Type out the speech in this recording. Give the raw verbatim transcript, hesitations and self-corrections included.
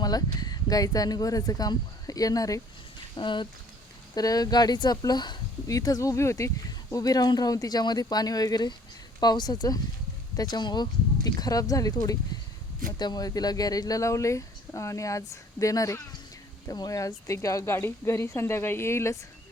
मला गाईचं आणि गोऱ्याचं काम येणार आहे. अं, तर गाडीचं आपलं इथंच उभी होती, उभी राहून राहून तिच्यामध्ये पाणी वगैरे पावसाचं, त्याच्यामुळं ती खराब झाली थोडी. मग त्यामुळे तिला गॅरेजला लावले आणि आज देणार आहे. त्यामुळे आज ती गा गाडी घरी संध्याकाळी येईलच.